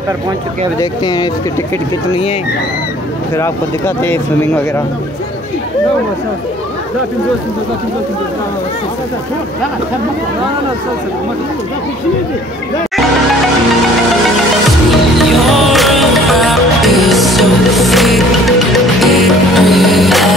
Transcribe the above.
पर पहुंच चुके हैं, अब देखते हैं इसकी टिकट कितनी है, फिर आपको दिखाते हैं स्विमिंग वगैरह।